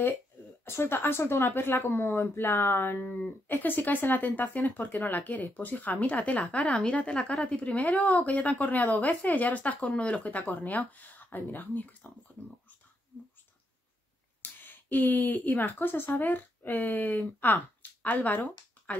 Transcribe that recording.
Ha soltado una perla como en plan, es que si caes en la tentación es porque no la quieres. Pues hija, mírate la cara a ti primero, que ya te han corneado dos veces y ahora estás con uno de los que te ha corneado. Ay, mira, a mí es que esta mujer no me gusta, no me gusta. Y más cosas, a ver. Álvaro ha